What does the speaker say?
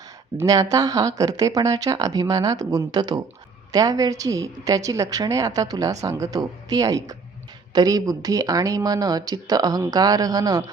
ज्ञाता हा कर्तेपणाच्या अभिमानात गुंततो. त्यावेळची त्याची लक्षणे आता तुला सांगतो, ती ऐक. तरी बुद्धी आणि मन चित्त अहंकार हन.